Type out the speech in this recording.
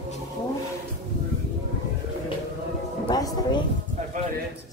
Va, está bien.